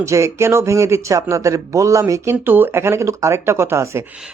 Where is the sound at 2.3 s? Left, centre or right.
Right.